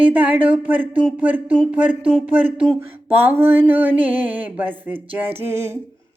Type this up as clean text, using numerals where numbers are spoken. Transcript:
દાડો ફરતું ફરતું ફરતું ફરતું પવનને બસ ચરે.